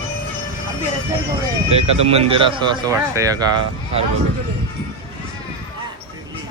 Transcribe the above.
ते एखादं मंदिर असं असं वाटतंय या का हार बघून.